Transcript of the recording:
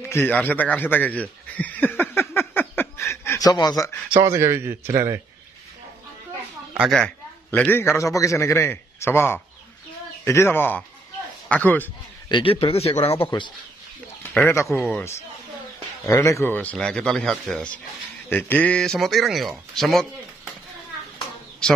Iki arsitek-arsitek iki. Sapa sing gawe iki jenenge? Oke. Lagi karo sapa ki sene kene? Sapa? Iki sapa? Agus. Iki berarti sik kurang apa, Gus? Rene ta, Gus? Rene, Gus. Nah, kita lihat, guys. Iki semut ireng yo. Semut.